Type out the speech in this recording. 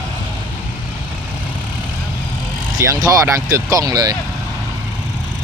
เสียงท่อดังกึกก้องเลย